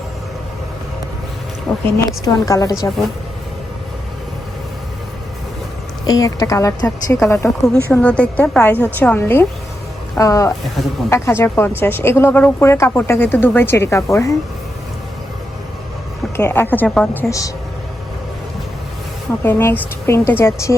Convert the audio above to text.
ওকে, next one কালারে যাব। এই একটা কালার থাকছে, কালারটা খুবই সুন্দর দেখতে। প্রাইস হচ্ছে অনলি 1050। এগুলো আবার উপরের কাপড়টা কিন্তু দুবাই চেরি কাপড়, হ্যাঁ। ওকে, 1050। ওকে, নেক্সট প্রিন্টে যাচ্ছি।